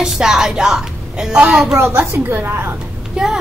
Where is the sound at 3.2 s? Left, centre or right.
Centre.